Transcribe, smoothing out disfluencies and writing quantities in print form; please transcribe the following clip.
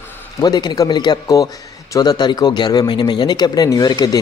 वो देखने को मिलेगी आपको 14 तारीख को 11वें महीने में, यानी कि अपने न्यू ईयर के दिन।